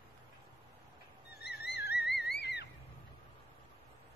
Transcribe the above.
(no speech)